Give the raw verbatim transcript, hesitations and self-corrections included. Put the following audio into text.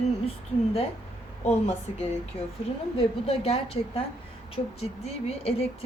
Üstünde olması gerekiyor fırının ve bu da gerçekten çok ciddi bir elektrik.